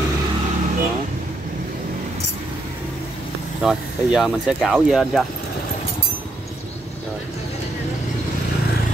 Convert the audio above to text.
Đó. Rồi bây giờ mình sẽ cảo dên ra. Rồi.